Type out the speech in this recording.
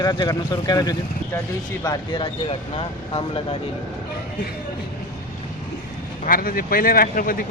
राज्यघटना सुरू करायची होती. त्या दिवशी भारतीय राज्यघटना अंमलात आलेली. भारताचे पहिले राष्ट्रपती.